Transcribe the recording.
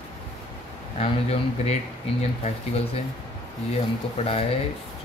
Amazon great Indian festival से ये हमको पड़ा है।